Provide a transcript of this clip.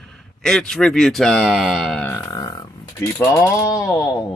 It's review time, people.